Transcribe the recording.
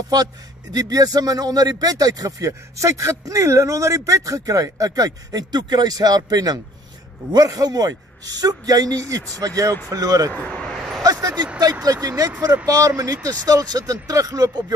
Gevat, die besem en onder die bed uitgevee. Sy het gekniel en onder die bed gekry. Kyk, en toe kry sy haar penning. Hoor gou mooi, soek jy nie iets wat jy ook verloor het nie? Is dit die tyd dat jy net vir 'n paar minute stil sit en terugloop op jou